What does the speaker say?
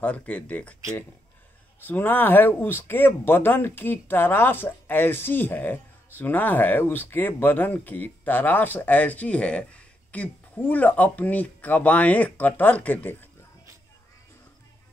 के देखते हैं। सुना है उसके बदन की तराश ऐसी है, सुना है उसके बदन की तराश ऐसी है कि फूल अपनी कबाएं कतर के देखते हैं।